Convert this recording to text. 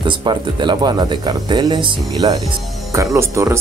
Partes de La Habana de carteles similares. Carlos Torres.